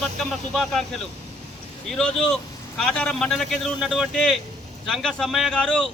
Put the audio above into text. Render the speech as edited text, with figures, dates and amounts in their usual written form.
బతుకమ్మ శుభాకాంక్షలు. ఈరోజు కాటారం మండల కేంద్రంలో ఉన్నటువంటి జంగ సమ్మయ్య గారు.